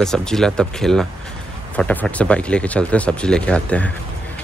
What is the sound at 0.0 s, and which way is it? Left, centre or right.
Speech, centre.